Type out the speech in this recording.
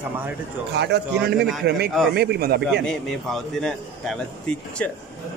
සමහර විට කාටවත් කියනව නෙමෙයි, මේ ක්‍රමේ පිළිබඳව අපි කියන්නේ. මේ පවතින පැවතිච්ච.